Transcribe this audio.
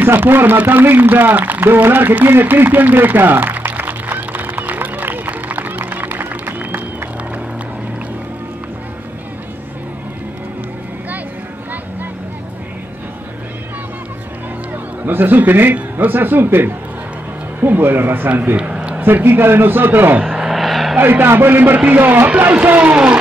Esa forma tan linda de volar que tiene Cristian Greca. No se asusten, ¿eh? No se asusten. Un vuelo rasante, cerquita de nosotros. Ahí está, vuelo invertido. ¡Aplauso!